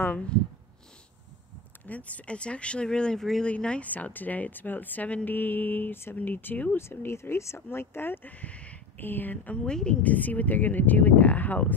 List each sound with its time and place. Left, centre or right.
1.9 s speech: left
3.2 s speech: centre
3.4 s speech: left
3.8 s speech: left
5.3 s mantra: left
6.1 s speech: left
6.8 s speech: left
8.3 s speech: left
8.9 s speech: left